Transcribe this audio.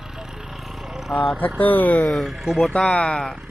แทรกเตอร์คูโบต้า